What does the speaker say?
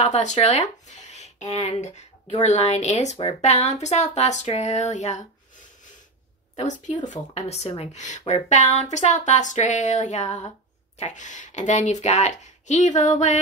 South Australia. And your line is, we're bound for South Australia. That was beautiful, I'm assuming. We're bound for South Australia. Okay, and then you've got heave away.